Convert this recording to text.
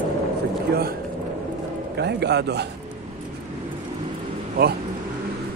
Isso aqui, ó, carregado, ó. Ó.